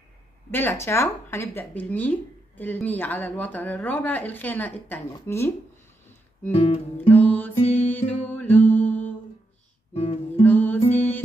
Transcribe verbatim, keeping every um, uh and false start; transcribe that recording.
Bella ciao. هنبدأ بالمي، المي على الوتر الرابع، الخانة الثانية، مي مي لا سي دو لا، مي لا سي.